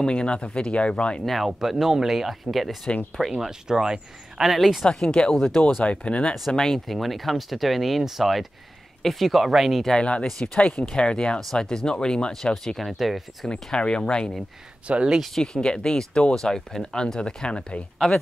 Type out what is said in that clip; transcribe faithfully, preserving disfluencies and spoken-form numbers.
Filming another video right now, but normally I can get this thing pretty much dry, and at least I can get all the doors open, and that's the main thing when it comes to doing the inside. If you've got a rainy day like this, you've taken care of the outside, there's not really much else you're gonna do if it's gonna carry on raining. So at least you can get these doors open under the canopy. Other